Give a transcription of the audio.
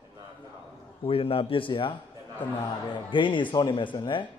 ဝေဒနာပစ္စယာတဏှာပဲ။ ဂိမ်းတွေဆော့နေမယ်ဆိုရင်လည်း